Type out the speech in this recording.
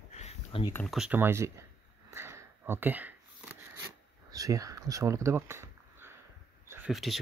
And you can customize it. Okay, so yeah, let's have a look at the back. So 56.